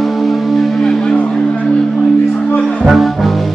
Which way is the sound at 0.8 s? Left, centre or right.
Left.